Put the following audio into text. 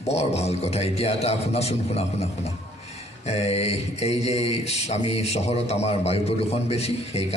বৰ ভাল কথা। এতিয়া এটা শুনাচোন, শুনা শুনা শুনা। এই যে আমি চহৰত আমাৰ বায়ু প্ৰদূষণ বেছি, সেই।